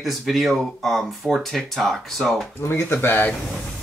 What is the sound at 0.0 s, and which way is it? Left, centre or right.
Speech, centre.